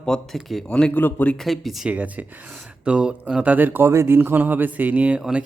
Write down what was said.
পর থেকে অনেকগুলো পরীক্ষাই পিছিয়ে গেছে। তো তাদের কবে দিনক্ষণ হবে সেই নিয়ে অনেক।